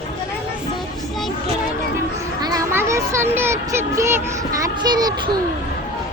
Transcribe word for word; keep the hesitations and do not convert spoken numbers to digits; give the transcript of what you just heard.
Subscribe করে দেবেন। আর আমাদের সঙ্গে হচ্ছে যে আছে দেখুন।